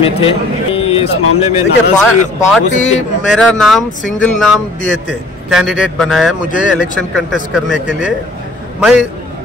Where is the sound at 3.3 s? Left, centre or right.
Centre.